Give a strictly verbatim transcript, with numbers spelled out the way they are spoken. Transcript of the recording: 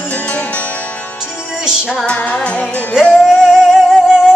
To shine.